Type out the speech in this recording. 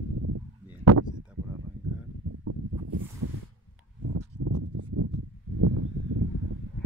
Bien, se está por arrancar.